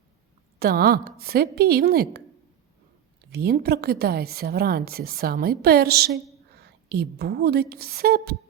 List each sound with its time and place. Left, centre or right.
0.6 s a woman's voice: right
3.3 s a woman's voice: right